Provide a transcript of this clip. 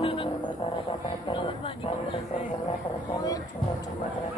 Kamar mandi.